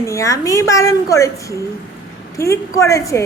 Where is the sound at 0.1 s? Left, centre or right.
Centre.